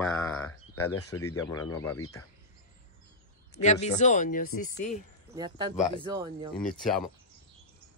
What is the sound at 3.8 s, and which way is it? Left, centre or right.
Speech, left.